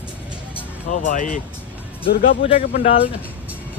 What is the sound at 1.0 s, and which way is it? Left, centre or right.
Speech, left.